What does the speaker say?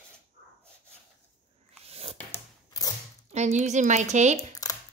And using my tape,